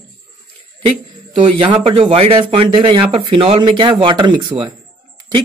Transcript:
ठीक, तो यहाँ पर जो Y dash point देख रहे हैं, यहाँ पर फिनॉल में क्या है, वाटर मिक्स हुआ है, ठीक।